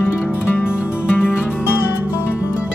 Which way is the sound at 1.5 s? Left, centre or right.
Left.